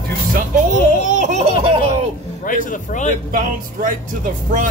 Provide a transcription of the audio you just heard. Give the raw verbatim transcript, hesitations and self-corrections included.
Do something. Oh! Right to the front. It bounced right to the front.